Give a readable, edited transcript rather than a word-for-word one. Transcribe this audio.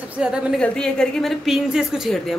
सबसे ज़्यादा मैंने गलती ये करी कि मैंने पिन से इसको छेड़ दिया।